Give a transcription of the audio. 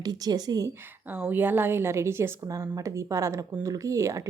అంటించేసి ఉయ్యాలాగా ఇలా రెడీ చేసుకున్నాను అనమాట. దీపారాధన కుందులకి అటు.